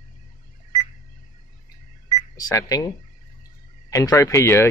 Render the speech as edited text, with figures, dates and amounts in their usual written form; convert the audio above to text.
Setting. Android Player.